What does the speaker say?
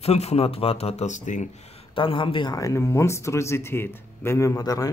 500 Watt hat das Ding. Dann haben wir eine Monstrosität. Wenn wir mal da rein.